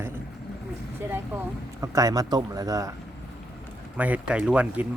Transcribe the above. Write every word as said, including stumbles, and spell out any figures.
เสียดายของ เอาไก่มาต้มแล้วก็ มาเฮ็ดไก่ล้วนกิน.